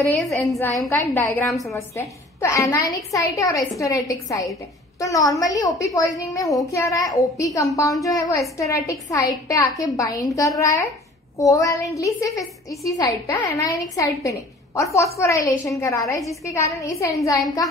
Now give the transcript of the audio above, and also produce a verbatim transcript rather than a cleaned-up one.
Enzyme का एक diagram समझते हैं। तो एनायनिक साइट है और एस्टरेटिक साइट है। तो normally OP poisoning में हो क्या रहा है, ओपी कंपाउंड जो है वो एस्टरेटिक साइट पे आके बाइंड कर रहा है कोवैलेंटली, सिर्फ इस, इसी साइड पे, एनायनिक साइट पे नहीं, और फॉस्फोराइलेशन करा रहा है, जिसके कारण इस एंजाइम का।